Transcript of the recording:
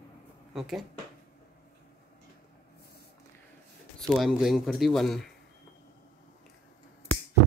Okay, so I'm going for the one.